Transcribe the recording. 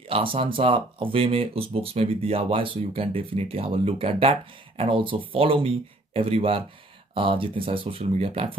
आसान सा वे में उस बुक्स में भी दिया हुआ है, so you can definitely have a look at that and also follow me everywhere, जितने सारे social media platform.